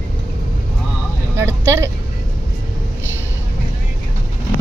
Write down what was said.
నడుస్తారు.